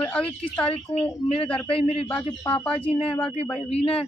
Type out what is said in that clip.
अब 21 तारीख को मेरे घर पे ही मेरे बाकी पापा जी ने, बाकी भाई ने।